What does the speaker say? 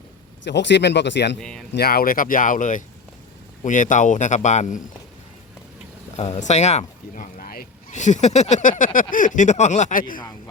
60เป็นบอกเกษียณ แมน ยาวเลยครับยาวเลยผู้ใหญ่เตานะครับบ้านไส้งาม พี่น้องหลาย พี่น้องหลาย พี่น้อง